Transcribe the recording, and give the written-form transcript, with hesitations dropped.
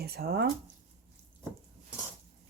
해서.